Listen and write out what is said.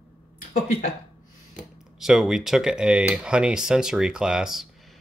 Oh, yeah. So we took a honey sensory class.